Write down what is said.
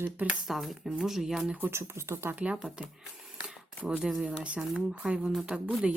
Представити не можу. Я не хочу просто так ляпати. Подивилася. Ну, хай воно так буде.